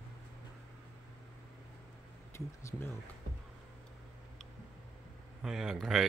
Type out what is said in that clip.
Do this milk. Oh yeah, great.